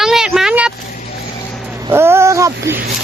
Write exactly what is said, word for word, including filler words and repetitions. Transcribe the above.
องแหกมันครับ เออครับ